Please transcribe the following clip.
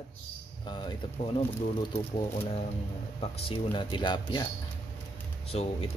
Ito po, no, magluluto po ako ng paksiw na tilapia. So ito.